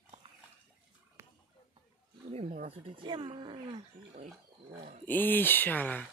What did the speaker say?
মাছ উঠেছে। ইশালা।